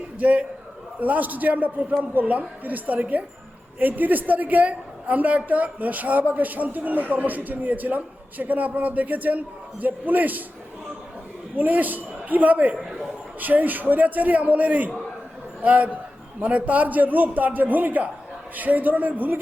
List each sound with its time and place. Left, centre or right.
0.2 s a man's voice: right
11.5 s a woman's voice: right